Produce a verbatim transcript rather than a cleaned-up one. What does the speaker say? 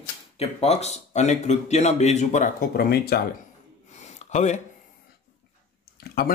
કે પક્ષ અને કૃત્યના બેઝ ઉપર આખો પ્રમેય ચાલે. હવે આપણે.